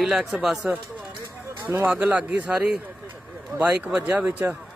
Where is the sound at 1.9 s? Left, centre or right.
Right.